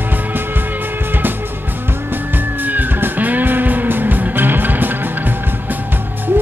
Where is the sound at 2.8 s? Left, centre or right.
Right.